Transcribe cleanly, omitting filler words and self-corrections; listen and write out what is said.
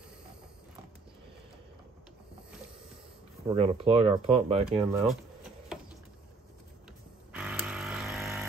We're going to plug our pump back in now.